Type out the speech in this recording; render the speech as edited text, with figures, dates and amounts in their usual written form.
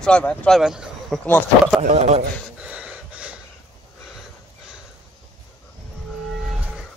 Try, man. Try, man. Come on.